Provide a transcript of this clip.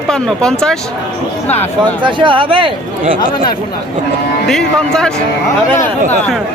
53, 50? না, 50-এ হবে? হবে না শোনা। দি 50? হবে না।